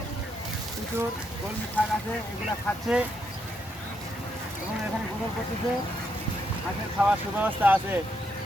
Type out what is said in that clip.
প্রচুর কলমি শাক আছে, এগুলা খাচ্ছে এবং এখানে গোসল করতেছে। হাঁসের খাওয়ার সুব্যবস্থা আছে।